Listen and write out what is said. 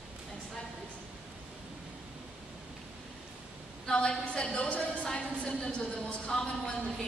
Next slide, please. Now, like we said, those are the signs and symptoms of the most common one, the